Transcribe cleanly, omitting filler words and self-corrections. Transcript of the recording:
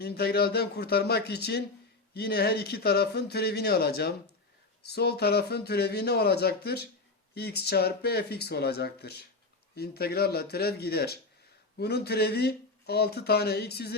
İntegralden kurtarmak için yine her iki tarafın türevini alacağım. Sol tarafın türevi ne olacaktır? X çarpı fx olacaktır. İntegralla türev gider. Bunun türevi 6 tane x üzeri.